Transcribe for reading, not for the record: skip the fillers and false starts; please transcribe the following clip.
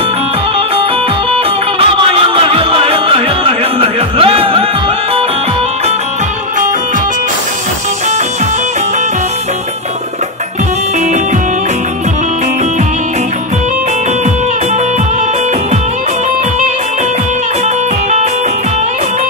Aman yallah yallah yallah yallah yallah yallah.